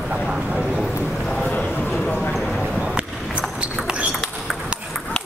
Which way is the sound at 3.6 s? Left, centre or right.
Right.